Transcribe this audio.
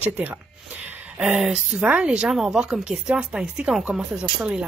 Etc. Souvent, les gens vont avoir comme question à ce temps-ci, quand on commence à sortir les